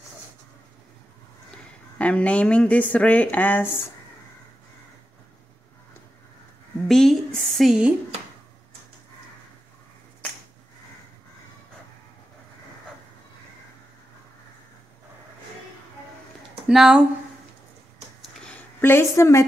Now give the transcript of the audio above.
I am naming this ray as BC. Now place the